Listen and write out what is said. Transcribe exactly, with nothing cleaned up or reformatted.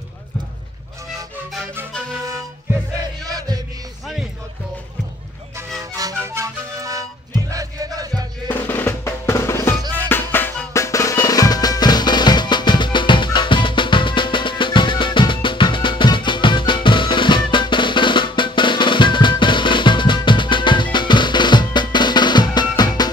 ¿Qué sería de mí si no tomo? Ni las tiendas ya que...